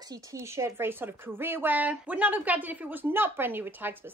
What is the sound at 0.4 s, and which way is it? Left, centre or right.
A woman's voice, right.